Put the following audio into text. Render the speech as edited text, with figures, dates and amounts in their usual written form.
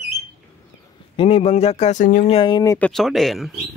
Ini Bang Jaka senyumnya ini Pepsodent.